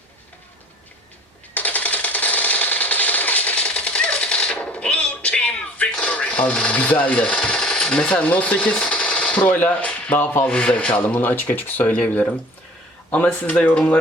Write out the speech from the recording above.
Blue team victory. Abi güzeldi. Mesela Note 8 Pro ile daha fazla zevk aldım. Bunu açık açık söyleyebilirim. Ama siz de yorumlara